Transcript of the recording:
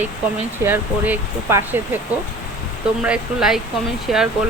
Like comment share করে একটু পাশে থেকো। তোমরা একটু like comment share করলে।